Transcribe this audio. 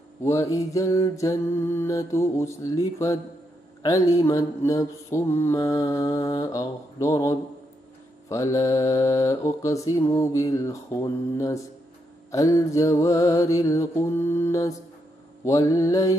وإذا الجنة أزلفت علمت نفس ما أحضرت. فلا أقسم بالخنس الجوار الكنس والليل.